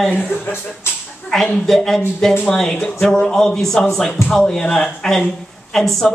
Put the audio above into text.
And then like there were all these songs like Pollyanna and.